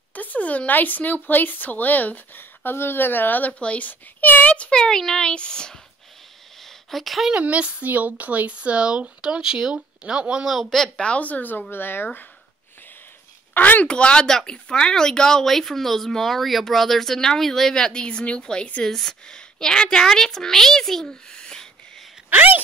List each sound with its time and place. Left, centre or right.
0.1 s speech: left
6.6 s a sound: centre
7.3 s speech: right
10.5 s speech: centre
11.0 s speech: left
13.5 s speech: left
13.8 s speech: centre
22.3 s speech: right